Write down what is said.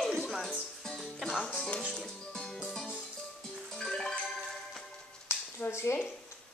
Nicht meins. Ich hab Angst vor dem Spiel. Soll es gehen?